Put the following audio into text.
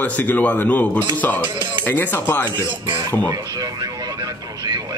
Decir que lo va de nuevo, pero tú sabes, en esa parte, come on.